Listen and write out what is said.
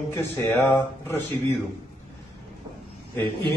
Que se ha recibido.